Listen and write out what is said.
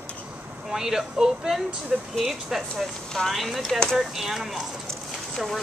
I want you to open to the page that says Find the Desert Animal. So we're